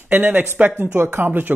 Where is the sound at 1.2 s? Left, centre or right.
Right.